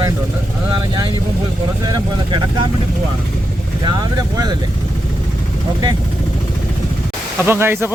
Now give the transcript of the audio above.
ഉണ്ട്. അത് കാരണം ഞാൻ ഇനിയിപ്പം പോയി കുറച്ച് നേരം പോയി കിടക്കാൻ വേണ്ടി പോവാണ്. രാവിലെ പോയതല്ലേ. ഓക്കെ, അപ്പം ഗൈസ്, അപ്പം.